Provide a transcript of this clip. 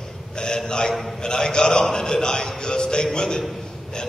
And I got on it, and I stayed with it. And